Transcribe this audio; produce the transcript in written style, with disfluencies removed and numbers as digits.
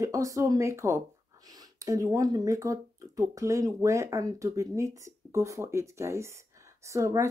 Also makeup, and you want the makeup to clean well and to be neat, go for it, guys. So right.